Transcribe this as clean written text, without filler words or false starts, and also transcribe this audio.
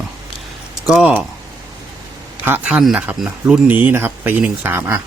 ก็ พระท่านนะครับนะรุ่นนี้นะครับปี13อ่ะ